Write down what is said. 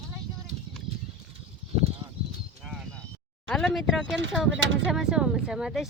હાલો મિત્રો, કેમ છો બધા? મજામાં છો? મજામાં. તો.